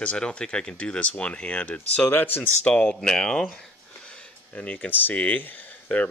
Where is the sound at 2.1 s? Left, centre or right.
Left.